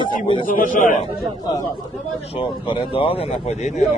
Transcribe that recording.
Він заважає. Що передали нападіння.